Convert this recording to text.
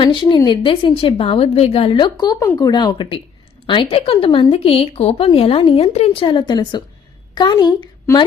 మనిషిని నిర్దేశించే భావోద్వేగాలలో కోపం కూడా ఒకటి. అయితే కొంతమందికి కోపం ఎలా నియంత్రించాలో తెలుసు. కానీ.